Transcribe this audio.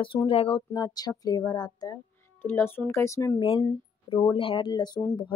लहसुन रहेगा उतना अच्छा फ्लेवर आता है। तो लहसुन का इसमें मेन रोल है, लहसुन बहुत।